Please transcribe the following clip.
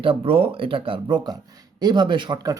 এটা ব্রো, এটা কার, ব্রোকার। এইভাবে শর্টকাট।